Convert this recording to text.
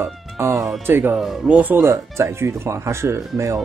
这个啰嗦的载具的话，它是没有。